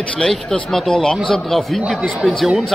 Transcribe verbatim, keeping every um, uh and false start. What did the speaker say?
Schlecht, dass man da langsam drauf hingeht, das Pensions